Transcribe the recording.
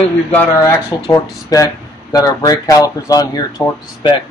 We've got our axle torqued to spec, got our brake calipers on here torqued to spec.